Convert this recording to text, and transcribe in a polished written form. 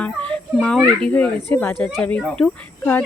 মাও রেডি হয়ে গেছে, বাজার যাবে একটু কাজ।